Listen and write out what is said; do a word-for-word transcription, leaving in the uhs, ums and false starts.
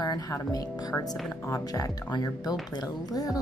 Learn how to make parts of an object on your build plate a little